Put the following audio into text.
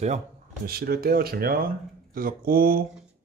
실을 떼어주면 뜯었고.